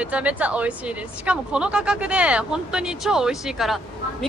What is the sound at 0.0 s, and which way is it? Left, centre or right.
A woman's voice, centre.